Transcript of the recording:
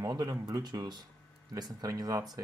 Модулем Bluetooth для синхронизации.